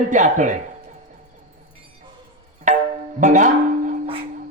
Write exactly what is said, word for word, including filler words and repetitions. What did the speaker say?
ते अटळ आहे. बघा.